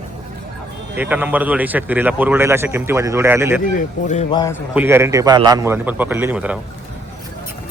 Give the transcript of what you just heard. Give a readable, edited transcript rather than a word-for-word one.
एका नंबर जोडे, शेतकरीला परवडेल अशा किमतीमध्ये जोडे आलेले आहेत. पोरे बाया. फुल गॅरंटी. पहा, लहान मुलांनी पण पकडलेली मित्रांनो.